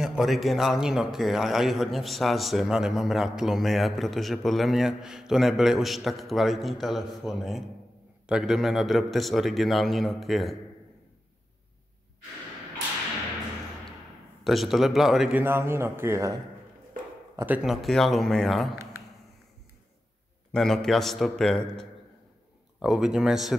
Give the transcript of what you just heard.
Originální Nokia, já ji hodně vsázím a nemám rád Lumie, protože podle mě to nebyly už tak kvalitní telefony. Tak jdeme na drop test originální Nokia. Takže tohle byla originální Nokia. A teď Nokia Lumia. Ne, Nokia 105. A uvidíme, jestli